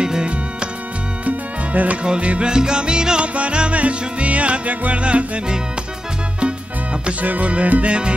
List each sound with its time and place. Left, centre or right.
0.0 s music: right
1.2 s music: right
6.4 s music: right